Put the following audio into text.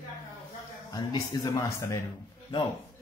And this is the master bedroom. Now,